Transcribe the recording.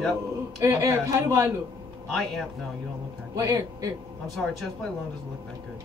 Yep. Eric, how do I look? I am. No, you don't look that good. Wait, Eric. I'm sorry, chest plate alone doesn't look that good.